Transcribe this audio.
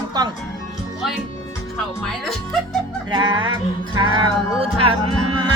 กล้อง โอ้ยเข่าไม้แล้ว รักเขาทำไม